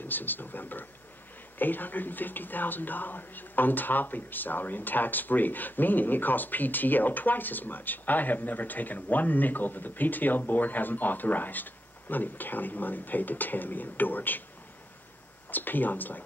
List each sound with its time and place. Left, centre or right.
0.0 s speech: left
15.5 s speech: left